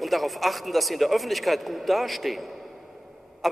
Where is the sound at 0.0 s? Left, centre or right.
Centre.